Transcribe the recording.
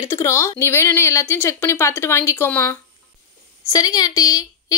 எடுத்துக்கிறோம். நீ வேணும்னு எல்லாத்தையும் செக் பண்ணி பார்த்துட்டு வாங்கிக்கோமா. சரிங்க ஆண்டி.